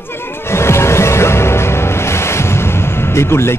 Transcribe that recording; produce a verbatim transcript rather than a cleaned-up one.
एगो।